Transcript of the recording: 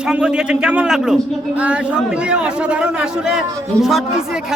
সঙ্গ দিয়েছেন, কেমন লাগলো? সব মিলিয়ে অসাধারণ। আসলে সব কিছু।